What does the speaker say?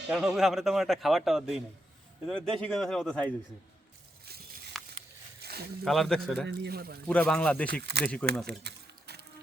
কারণ ওকে আমরা তেমন একটা খাবার টাবার দিই নাই, এই জন্য দেশি কই মাছের মতো সাইজ হয়েছে। কালার দেখছো, এটা পুরা বাংলা দেশি দেশি কই মাছ আর কি।